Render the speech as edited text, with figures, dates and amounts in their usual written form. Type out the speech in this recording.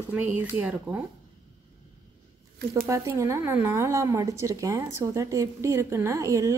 ஈஸியாக இருக்கும். இப்போ பார்த்தீங்கன்னா நான் நாலாக மடிச்சிருக்கேன். ஸோ that எப்படி இருக்குன்னா எல்லா